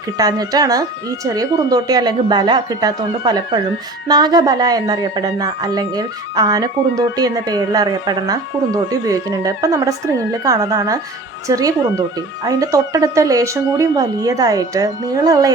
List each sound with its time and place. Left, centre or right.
0.2 s speech: centre